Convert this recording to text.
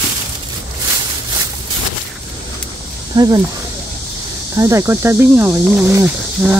Thấy bên thấy đây có trái bí ngòi nha mọi người.